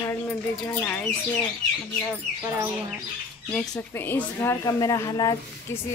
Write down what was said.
घर में भी जो है ना ऐसे मतलब पड़ा हुआ है, देख सकते हैं। इस घर का मेरा हालात किसी।